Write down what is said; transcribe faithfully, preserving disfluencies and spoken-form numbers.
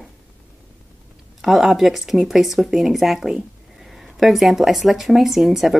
All objects can be placed swiftly and exactly. For example, I select for my scene several